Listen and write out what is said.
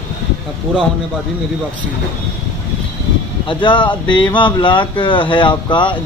अब पूरा होने बाद ही मेरी वापसी हुई। अच्छा, देवा ब्लॉक है आपका।